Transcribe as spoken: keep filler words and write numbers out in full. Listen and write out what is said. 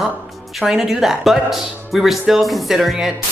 Not trying to do that. But we were still considering it.